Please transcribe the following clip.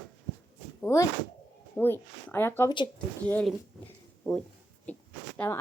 Uy. Uy. Ayakkabı çıktı. Giyelim. Uy. Tamam.